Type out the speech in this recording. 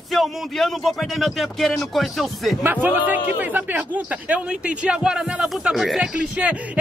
O mundo e eu não vou perder meu tempo querendo conhecer você. Mas foi você que fez a pergunta, eu não entendi agora na labuta você é clichê.